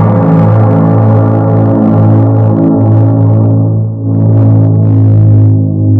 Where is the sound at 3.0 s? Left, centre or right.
Left.